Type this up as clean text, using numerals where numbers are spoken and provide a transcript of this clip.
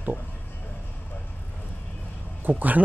と。ここから。